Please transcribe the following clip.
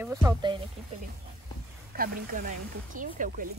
Eu vou soltar ele aqui pra ele ficar brincando aí um pouquinho, que é o que ele